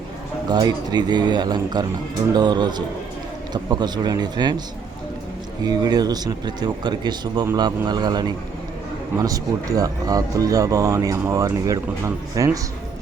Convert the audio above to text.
గాయత్రీదేవి అలంకరణ రెండవ రోజు తప్పక చూడండి ఫ్రెండ్స్. ఈ వీడియో చూసిన ప్రతి ఒక్కరికి శుభం లాభం కలగాలని మనస్ఫూర్తిగా ఆ తులజాభవాని అమ్మవారిని వేడుకుంటున్నాను ఫ్రెండ్స్.